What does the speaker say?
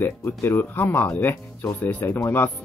で売ってるハンマーでね、調整したいと思います。